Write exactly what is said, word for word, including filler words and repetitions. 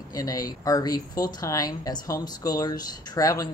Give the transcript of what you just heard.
in a R V full-time as homeschoolers, traveling.